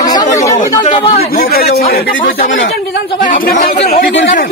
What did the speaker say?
কি করেছেন?